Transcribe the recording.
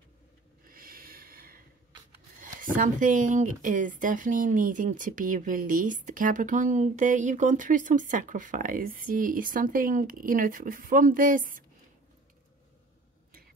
Something is definitely needing to be released. Capricorn, that you've gone through some sacrifice. Something, you know, from this.